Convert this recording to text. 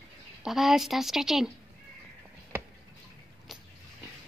Bubba, stop scratching.